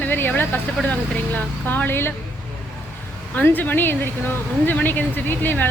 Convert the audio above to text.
பேர் எவ்வளோ கஷ்டப்படுவாங்க தெரியுங்களா? காலையில் 5 மணி எழுந்திரிக்கணும். 5 மணிக்கு எழுந்திரிச்சு வீட்லேயும் வேலை.